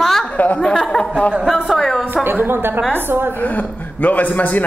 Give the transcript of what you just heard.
Não sou eu, sou. Eu vou mandar pra pessoa, viu? Não, mas imagina.